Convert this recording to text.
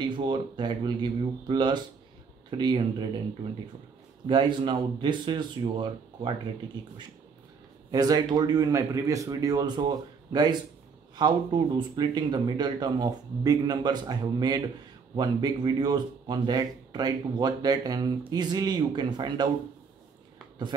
That will give you plus 324. Guys, now this is your quadratic equation. As I told you in my previous video also, guys, how to do splitting the middle term of big numbers. I have made one big videos on that. Try to watch that and easily you can find out the